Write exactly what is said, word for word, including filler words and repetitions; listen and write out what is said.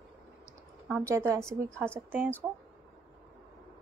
आप चाहे तो ऐसे भी खा सकते हैं इसको।